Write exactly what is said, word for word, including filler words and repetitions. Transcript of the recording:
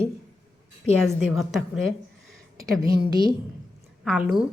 পেঁয়াজ দিয়ে ভর্তা করে, এটা ভেন্ডি, আলু।